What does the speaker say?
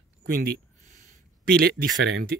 Quindi pile differenti.